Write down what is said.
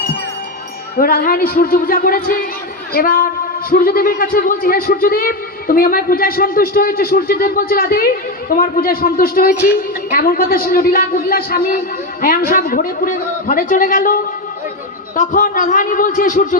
এবার রাধারানী সূর্য পূজা করেছে। এবার সূর্যদেবের কাছে বলছে, হে সূর্যদেব, তুমি আমার পূজায় সন্তুষ্ট হয়েছে? সূর্যদেব বলছে, রাধে, তোমার পূজায় সন্তুষ্ট হয়েছি। এমন কথা শুনে জটিলা কুটিলা স্বামী আয়ান সাহেব ঘরে ঘুরে ঘরে চলে গেল। তখন রাধারানী বলছে, সূর্য।